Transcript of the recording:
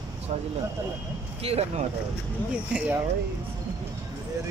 सजिलो हुन्छ। के गर्नु हो त?